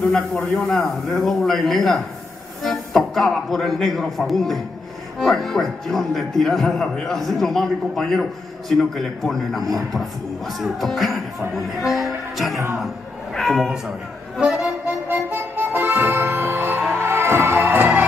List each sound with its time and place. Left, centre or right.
0.7 s a man's voice: centre
15.0 s music: right